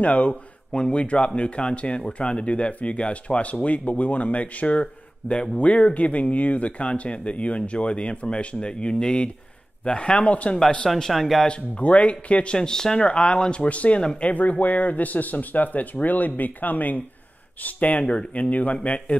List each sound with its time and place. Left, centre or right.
0.0 s speech: left
5.3 s speech: centre
11.0 s speech: centre
11.4 s speech: left
12.5 s speech: centre